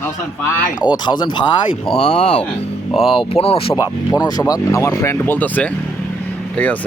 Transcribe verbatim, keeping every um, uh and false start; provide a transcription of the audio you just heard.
ও thousand five, ও পনেরোশো বাত, পনেরোশো বাত আমার ফ্রেন্ড বলতেছে, ঠিক আছে।